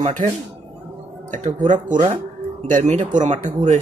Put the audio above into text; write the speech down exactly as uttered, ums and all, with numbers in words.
মাঠের একটা ঘোরা পুরা দেড় মিনিটে পুরো মাঠটা ঘুরে।